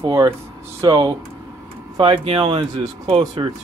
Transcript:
Forth. So 5 gallons is closer